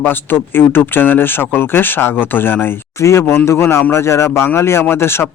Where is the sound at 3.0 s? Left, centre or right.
Left.